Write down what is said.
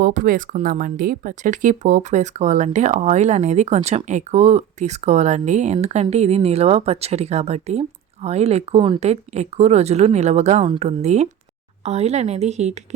పోపు వేసుకుందామండి. పచ్చడికి పోపు వేసుకోవాలంటే ఆయిల్ అనేది కొంచెం ఎక్కువ తీసుకోవాలండి. ఎందుకంటే ఇది నిలవ పచ్చడి కాబట్టి ఆయిల్ ఎక్కువ ఉంటే ఎక్కువ రోజులు నిలవగా ఉంటుంది. ఆయిల్ అనేది హీట్కి.